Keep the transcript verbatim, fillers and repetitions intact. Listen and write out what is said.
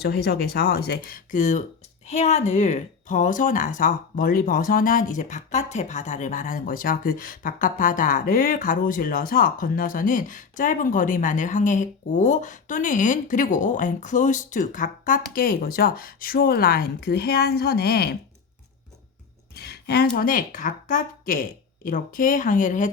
해석에서 이제 그 해안을 벗어나서 멀리 벗어난 이제 바깥의 바다를 말하는 거죠. 그 바깥 바다를 가로질러서 건너서는 짧은 거리만을 항해했고 또는 그리고 and close to, 가깝게 이거죠. shoreline, 그 해안선에 해안선에 가깝게 이렇게 항해를 했.